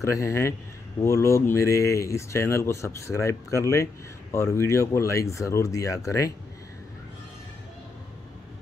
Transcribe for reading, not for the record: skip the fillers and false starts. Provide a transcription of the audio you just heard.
रहे हैं वो लोग मेरे इस चैनल को सब्सक्राइब कर लें और वीडियो को लाइक ज़रूर दिया करें।